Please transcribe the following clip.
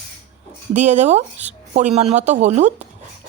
দিয়ে দেবো পরিমাণ মতো হলুদ।